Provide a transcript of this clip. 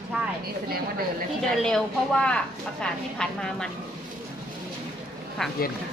ใช่ นี่แสดงว่าเดินแล้ว ที่เดินเร็วเพราะว่าอากาศที่ผ่านมามัน ค่ะ เย็น